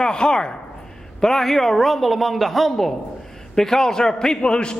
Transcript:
Our heart. But I hear a rumble among the humble because there are people who